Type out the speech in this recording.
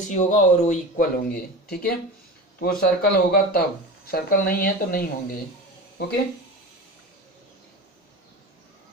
होगा और वो इक्वल होंगे, ठीक है। तो वो सर्कल होगा तब, सर्कल नहीं है तो नहीं होंगे, ओके।